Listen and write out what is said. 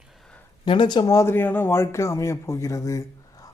நினச்ச மாதிரியான வாழ்க்கை அமையப் போகிறது.